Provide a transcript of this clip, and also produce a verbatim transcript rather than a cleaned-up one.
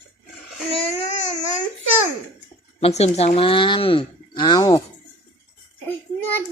มันมันซึม มันซึมสั่งมัน เอา นวด